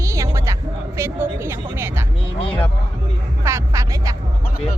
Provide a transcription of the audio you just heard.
มีหยังบ่จ้ะเฟซบุ๊กมีหยังพวกเนี้ยจ้ะ มีครับ ฝากเลยจ้ะ เฟซ